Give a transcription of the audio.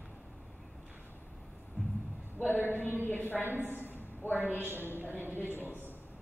Whether a community of friends or a nation of individuals.